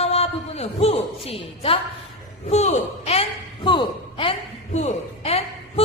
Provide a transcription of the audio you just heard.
부분은 후 시작. 후, and, 후, and, 후, and, 후.